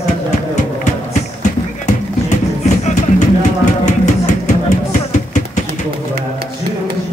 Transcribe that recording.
タジアムで行われます。純烈浦和レッズ戦となります。キックオフは16時。